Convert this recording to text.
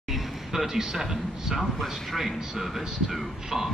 37 Southwest train service to Farm.